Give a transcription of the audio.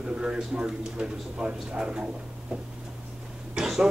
The various margins of labor supply, just add them all up. So